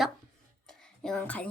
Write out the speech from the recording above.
이건 간.